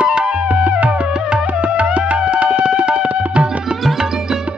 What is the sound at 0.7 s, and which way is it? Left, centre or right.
Music, right.